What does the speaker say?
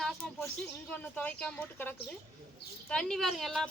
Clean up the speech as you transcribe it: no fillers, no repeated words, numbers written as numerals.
நாசமாக போச்சு. இங்கே ஒன்று துவைக்காம போட்டு கிடக்குது. தண்ணி பாருங்க எல்லா.